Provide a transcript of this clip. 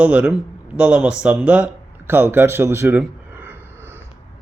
Dalarım. Dalamazsam da kalkar çalışırım.